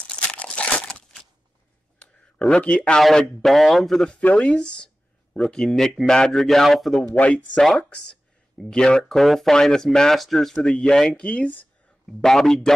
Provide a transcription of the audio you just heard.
A rookie Alec Bohm for the Phillies. Rookie Nick Madrigal for the White Sox. Gerrit Cole, Finest Masters for the Yankees. Bobby